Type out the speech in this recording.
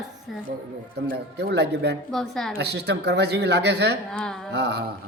તમને કેવું લાગ્યું બેન? બહુ સારું. આ સિસ્ટમ કરવા જેવી લાગે છે? હા. હા હા.